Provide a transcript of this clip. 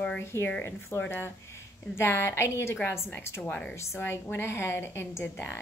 Here in Florida that I needed to grab some extra water, so I went ahead and did that.